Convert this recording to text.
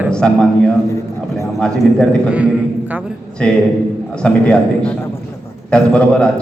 सन्माननीय आपल्या माजी विद्यार्थी प्रतिनिधीचे समिती अध्यक्ष, त्याचबरोबर.